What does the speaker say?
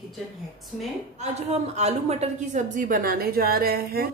Kitchen hacks में। आज हम आलू मटर की सब्जी बनाने जा रहे हैं।